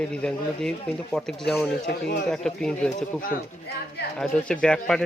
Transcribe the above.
এই ডিজাইনগুলো দিয়ে কিন্তু প্রত্যেকটি জামার নিচে কিন্তু একটা প্রিন্ট রয়েছে, খুব সুন্দর। আর এটা হচ্ছে ব্যাক পার্টের।